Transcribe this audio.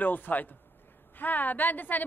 Olsaydım. Ha, ben de seni.